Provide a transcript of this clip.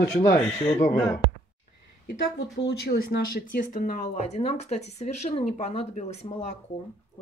Начинаем. Всего доброго. Да. Итак, вот получилось наше тесто на оладьи. Нам, кстати, совершенно не понадобилось молоко.